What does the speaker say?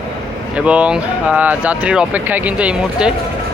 এবং যাত্রীর অপেক্ষায় কিন্তু এই মুহূর্তে।